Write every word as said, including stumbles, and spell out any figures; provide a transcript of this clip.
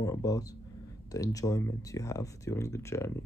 About the enjoyment you have during the journey.